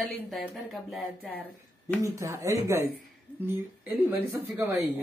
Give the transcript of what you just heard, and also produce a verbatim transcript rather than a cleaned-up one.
Nitahadhari kabla ya hatari. Mimi ta yaani guys, ni yaani mali safi kama hii.